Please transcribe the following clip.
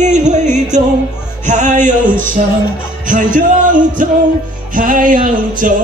会懂，还有伤，还有痛，还要走。